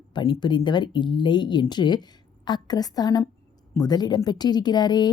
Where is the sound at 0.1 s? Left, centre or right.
Centre.